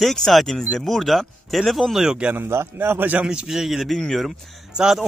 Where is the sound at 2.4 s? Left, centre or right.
Right.